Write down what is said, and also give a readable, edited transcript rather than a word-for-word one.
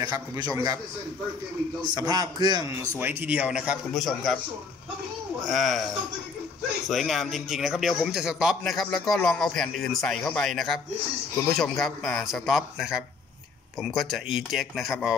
นะครับคุณผู้ชมครับ สภาพเครื่องสวยทีเดียวนะครับ คุณผู้ชมครับสวยงามจริง ๆ นะครับ เดี๋ยวผมจะ stop นะครับ แล้วก็ลองเอาแผ่นอื่นใส่เข้าไปนะครับ คุณผู้ชมครับstop นะครับ ผมก็จะ eject นะครับเอา